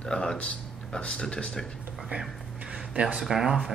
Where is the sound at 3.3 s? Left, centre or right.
Centre.